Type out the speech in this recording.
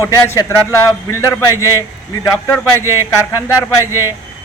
मोठ्या क्षेत्रातला बिल्डर पाहिजे, मी डॉक्टर पाहिजे, कारखानदार पाहिजे.